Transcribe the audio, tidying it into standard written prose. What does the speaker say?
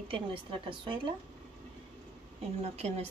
En nuestra cazuela, en lo que